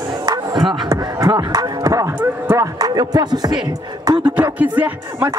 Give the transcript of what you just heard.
Eu posso ser tudo que eu quiser, mas